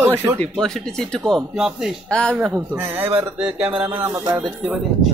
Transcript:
65, 65 চেয়ে একটু কম। তুই মাপছিস? হ্যাঁ, আমি মাপুম তো। হ্যাঁ, এবার ক্যামেরাম্যান আমরা তারা দেখতে পারি।